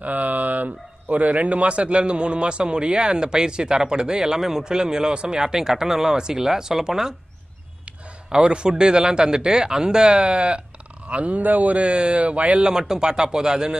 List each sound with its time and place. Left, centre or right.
0.0 s speech: right; by 7.2 s centre
8.3 s a man's voice: right
12.6 s speech: centre